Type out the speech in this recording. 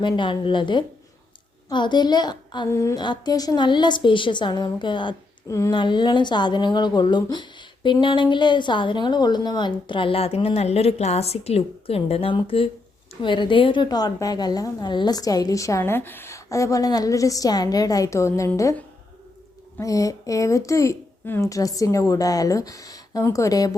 ആണുള്ളത്. അതിൽ അത്യാവശ്യം നല്ല സ്പേഷ്യസ് ആണ്. നമുക്ക് നല്ലോണം സാധനങ്ങൾ കൊള്ളും. പിന്നാണെങ്കിൽ സാധനങ്ങൾ കൊള്ളുന്ന മാത്രമല്ല, അതിന് നല്ലൊരു ക്ലാസിക് ലുക്ക് ഉണ്ട്. നമുക്ക് വെറുതെ ഒരു ടോട്ട് ബാഗല്ല, നല്ല സ്റ്റൈലിഷാണ്. അതേപോലെ നല്ലൊരു സ്റ്റാൻഡേർഡായി തോന്നുന്നുണ്ട്. ഏത് ഡ്രസ്സിന്റെ കൂടെ ആയാലും നമുക്ക് ഒരേ.